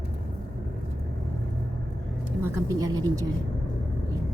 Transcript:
May mga camping area din dyan. Ayan.